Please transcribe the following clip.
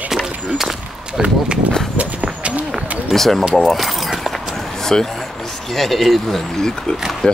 You say, my brother. See? I'm scared, man. Yeah.